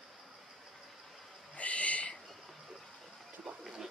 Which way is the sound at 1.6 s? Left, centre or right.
Left.